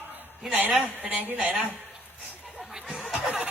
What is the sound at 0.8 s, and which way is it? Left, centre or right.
Speech, right.